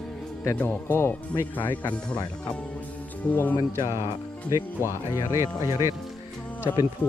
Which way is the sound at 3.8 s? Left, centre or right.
Right.